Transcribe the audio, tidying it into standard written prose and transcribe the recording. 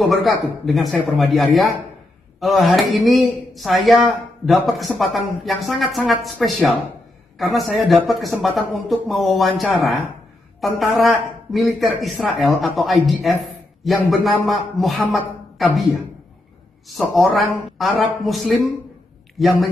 Wabarakatuh. Dengan saya Permadi Arya. Hari ini saya dapat kesempatan yang sangat-sangat spesial karena saya dapat kesempatan untuk mewawancara tentara militer Israel atau IDF yang bernama Muhammad Kabia, seorang Arab Muslim yang